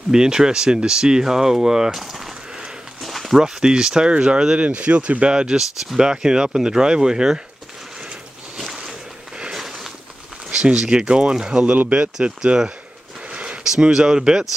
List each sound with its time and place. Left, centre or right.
0.1 s speech: centre
3.3 s speech: centre
8.5 s boat: centre
9.4 s a sound: centre
10.5 s speech: centre
13.3 s a sound: right
13.7 s speech: centre